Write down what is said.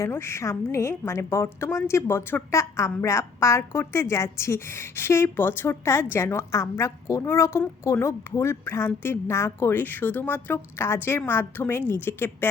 যেন সামনে মানে বর্তমান যে বছরটা আমরা পার করতে যাচ্ছি সেই বছরটা যেন আমরা কোনো রকম কোনো ভুল ভ্রান্তি না করি, শুধুমাত্র কাজের মাধ্যমে নিজেকে।